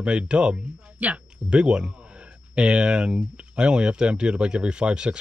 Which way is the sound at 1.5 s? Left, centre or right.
Right.